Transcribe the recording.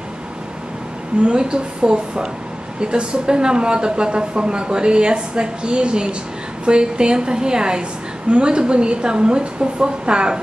Muito fofa. E tá super na moda a plataforma agora. E essa daqui, gente, foi R$ 80. Muito bonita, muito confortável.